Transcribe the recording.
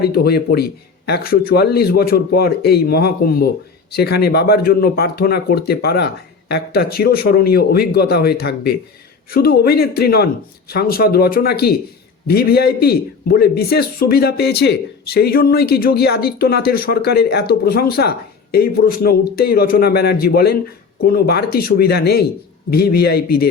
হয়ে পড়ি। 144 বছর পর এই মহাকুম্ভ, সেখানে বাবার জন্য প্রার্থনা করতে পারা একটা চিরস্মরণীয় অভিজ্ঞতা হয়ে থাকবে। শুধু অভিনেত্রী নন, সাংসদ রচনা কি ভিভিআইপি বলে বিশেষ সুবিধা পেয়েছে? সেই জন্যই কি যোগী আদিত্যনাথের সরকারের এত প্রশংসা? এই প্রশ্ন উঠতেই রচনা ব্যানার্জি বলেন, কোনো বাড়তি সুবিধা নেই ভিভিআইপিদের।